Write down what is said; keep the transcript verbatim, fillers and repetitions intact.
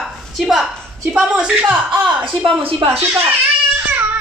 Sipa! Sipa mo, sipa! Ah, sipa mo, sipa, sipa!